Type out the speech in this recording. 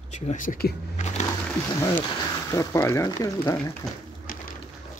Tirar isso aqui. Fica mais atrapalhar do que ajudar, né, cara?